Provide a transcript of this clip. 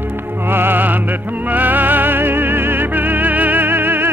And it may be.